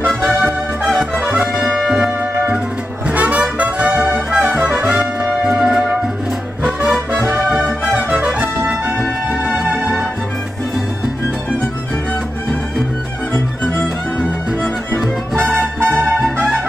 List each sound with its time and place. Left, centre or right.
0.8 s music: centre
1.6 s brass instrument: centre
3.1 s brass instrument: right
4.5 s music: right
5.4 s music: centre
7.1 s music: right
7.9 s brass instrument: right
9.6 s music: centre
15.3 s music: right
15.9 s brass instrument: centre